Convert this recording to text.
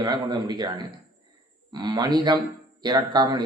கொண்டு வந்து முடிக்கிறாங்க. மனிதம் இறக்காமல்.